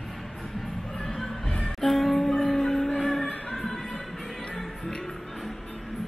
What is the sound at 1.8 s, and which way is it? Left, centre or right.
Music, centre.